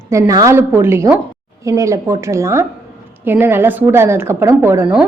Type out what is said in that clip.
இந்த 4 பொருளையும் எண்ணெயில் போட்டுடலாம். எண்ணெய் நல்லா சூடானதுக்கப்புறம் போடணும்.